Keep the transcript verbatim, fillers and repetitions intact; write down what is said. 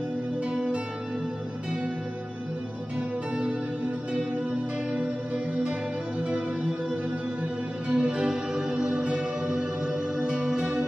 (no speech)